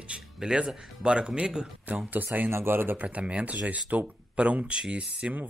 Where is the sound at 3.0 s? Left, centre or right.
Right.